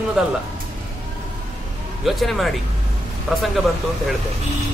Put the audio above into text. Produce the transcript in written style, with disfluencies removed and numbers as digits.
ಎನ್ನುವುದಲ್ಲ. ಯೋಚನೆ ಮಾಡಿ, ಪ್ರಸಂಗ ಬಂತು ಅಂತ ಹೇಳ್ತೇನೆ.